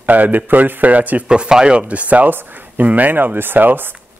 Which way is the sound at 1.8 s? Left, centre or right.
Right.